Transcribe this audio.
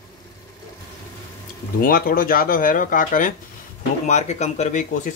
धुआं थोड़ो ज्यादा है रहो, का करें, फूंक मार के कम करवे की कोशिश।